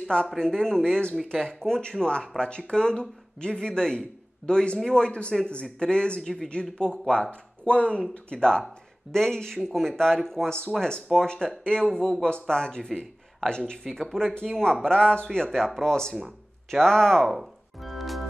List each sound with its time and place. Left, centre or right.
0.0 s speech: left
6.2 s speech: centre
6.5 s speech: centre
17.8 s music: centre